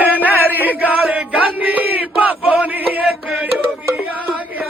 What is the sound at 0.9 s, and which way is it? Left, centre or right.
Chant, right.